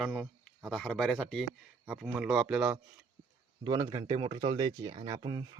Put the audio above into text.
मित्रांनो, आता हरभऱ्यासाठी आपण म्हणलो आपल्याला 2च घंटे मोटर चालू द्यायची आणि आपण.